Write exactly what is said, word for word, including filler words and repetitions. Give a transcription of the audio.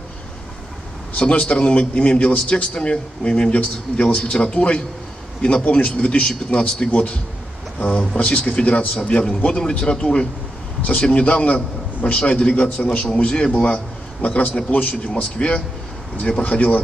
С одной стороны, мы имеем дело с текстами, мы имеем дело с литературой. И напомню, что две тысячи пятнадцатый год в Российской Федерации объявлен годом литературы. Совсем недавно большая делегация нашего музея была на Красной площади в Москве, где проходила